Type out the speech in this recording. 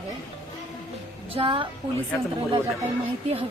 ज्या पोलीस यंत्रणेला ज्या काही माहिती हवी.